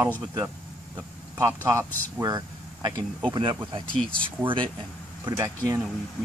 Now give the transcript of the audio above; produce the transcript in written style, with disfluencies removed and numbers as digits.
Bottles with the Poptops where I can open it up with my teeth, squirt it, and put it back in, and we